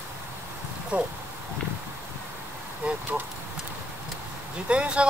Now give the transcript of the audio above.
こう。自転車。